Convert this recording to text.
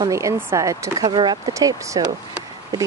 On the inside to cover up the tape so the